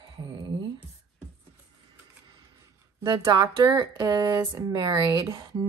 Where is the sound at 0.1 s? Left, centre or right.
Right.